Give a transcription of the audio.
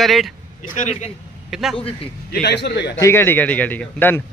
Rate? इसका rate क्या है? कितना? 250। ये 250 रुपये का। ठीक है, ठीक है, ठीक है, ठीक है, डन।